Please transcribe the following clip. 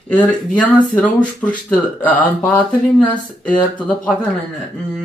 Ir vienas yra užpurkšti ant patalynės ir tada patalynė.